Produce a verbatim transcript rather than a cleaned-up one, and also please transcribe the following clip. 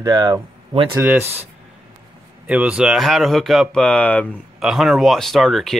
Uh, went to this. It was uh, how to hook up uh, a hundred watt starter kit.